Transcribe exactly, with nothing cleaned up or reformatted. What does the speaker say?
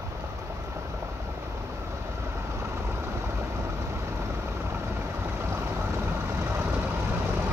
(no speech)